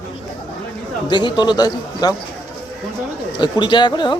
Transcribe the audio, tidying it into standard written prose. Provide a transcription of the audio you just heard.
দেখি তোলো, তাই দাও। ওই 20 টাকা করে হোক।